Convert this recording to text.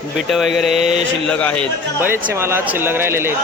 बिटं वगैरे शिल्लक आहेत. बरेचसे माल आज शिल्लक राहिलेले आहेत.